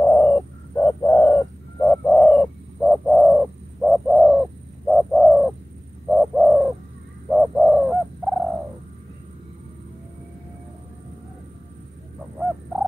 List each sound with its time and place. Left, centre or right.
0.0 s bird: centre